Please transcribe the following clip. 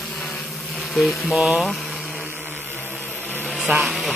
គឺថ្មសាក។